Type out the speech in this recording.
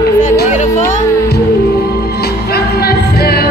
Is that beautiful?